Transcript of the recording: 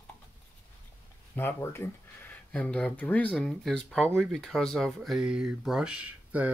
Not working. And the reason is probably because of a brush that